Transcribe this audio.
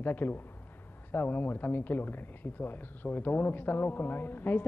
Que lo, o sea, una mujer también que lo organice y todo eso, sobre todo uno que es tan loco en la vida. Ahí está.